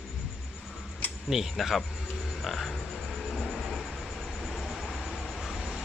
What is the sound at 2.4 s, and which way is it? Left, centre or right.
Croak, centre.